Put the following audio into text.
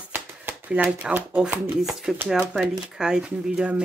Vielleicht auch offen ist für Körperlichkeiten wieder.